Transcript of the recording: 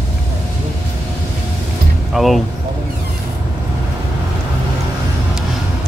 Falou.